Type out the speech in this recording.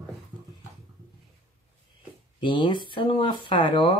Pensa numa farofa.